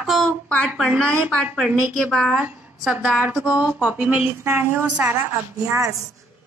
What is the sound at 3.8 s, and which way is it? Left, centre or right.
Speech, centre.